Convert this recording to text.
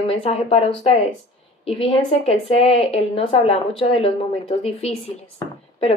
Un mensaje para ustedes. Y fíjense que él nos hablaba mucho de los momentos difíciles, pero